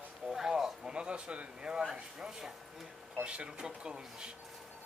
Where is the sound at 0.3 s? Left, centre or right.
Centre.